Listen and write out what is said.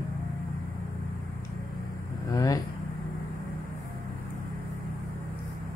Đấy.